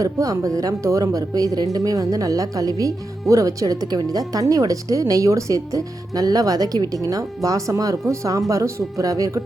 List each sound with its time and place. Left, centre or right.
0.0 s speech: right